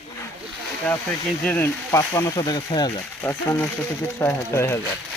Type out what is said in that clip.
এটা আছে কিনছি 5500 থেকে 6000। 5500 থেকে 6000। 6000।